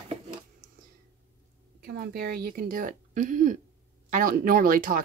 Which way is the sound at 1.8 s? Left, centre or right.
Right.